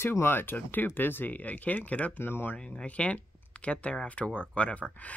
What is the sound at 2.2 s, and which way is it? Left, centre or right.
Speech, left.